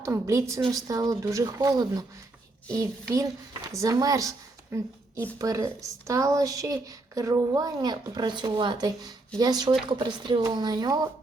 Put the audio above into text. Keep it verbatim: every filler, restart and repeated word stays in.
Бліцену стало дуже холодно, і він замерз, і перестало ще й керування працювати. Я швидко перестрибував на нього.